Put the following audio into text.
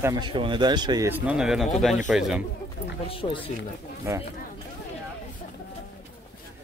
Там еще вон и дальше есть, но, наверное, туда не пойдем. Он большой сильно. Да.